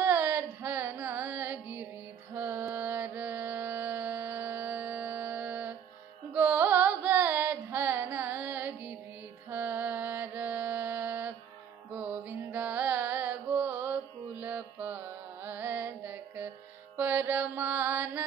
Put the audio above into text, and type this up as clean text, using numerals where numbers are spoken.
Govardhana Giridhara Govardhana Giridhara Govinda Gokula Palaka Paramananda.